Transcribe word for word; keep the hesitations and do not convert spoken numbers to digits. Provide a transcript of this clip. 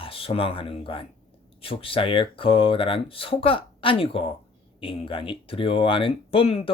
소망하는 건 축사의 커다란 소가 아니고 인간이 두려워하는 범도.